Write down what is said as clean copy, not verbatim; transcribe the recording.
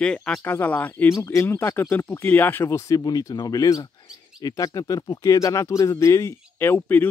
Quer acasalar. Ele não tá cantando porque ele acha você bonito não, beleza? Ele tá cantando porque é da natureza dele, é o período.